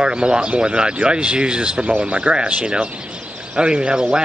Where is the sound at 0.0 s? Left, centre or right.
Right.